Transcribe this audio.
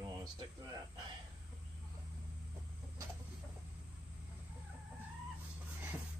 Don't want to stick to that.